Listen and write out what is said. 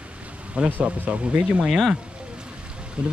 Olha só, pessoal, vou ver de manhã. Quando